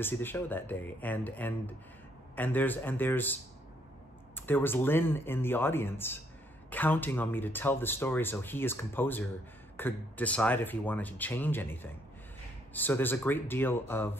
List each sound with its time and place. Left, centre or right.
0.0 s speech: centre
4.4 s speech: centre